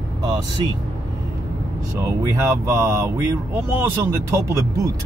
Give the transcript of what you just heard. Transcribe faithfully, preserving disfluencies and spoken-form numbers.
uh, sea. So we have, uh, we're almost on the top of the boot.